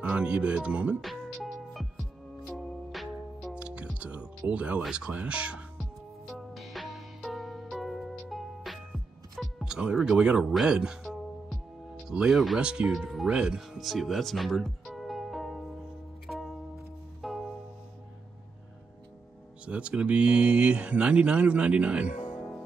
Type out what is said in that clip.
On eBay at the moment. Got Old Allies Clash. Oh, there we go. We got a red. Leia Rescued red. Let's see if that's numbered. So that's going to be 99 of 99.